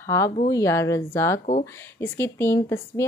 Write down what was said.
वहाबू या रज़्ज़ाकू, इसकी 3 तस्बीह।